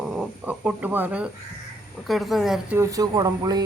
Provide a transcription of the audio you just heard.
ഒട്ടുപാൽ ഒക്കെ എടുത്ത് നിരത്തി വെച്ചു. കുടംപുളി.